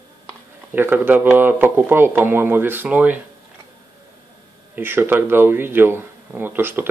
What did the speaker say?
Я когда покупал, по-моему, весной, еще тогда увидел, вот то, что.